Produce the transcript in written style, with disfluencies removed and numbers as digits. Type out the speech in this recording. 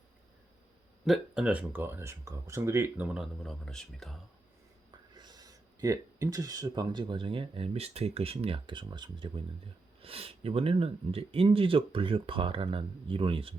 네, 안녕하십니까. 안녕하십니까. 고생들이 너무나 너무나 많으십니다. 예, 인지실수 방지 과정의 mistake 심리학 계속 말씀드리고 있는데요. 이번에는 이제 인지적 불협화라는 이론이 있습니다.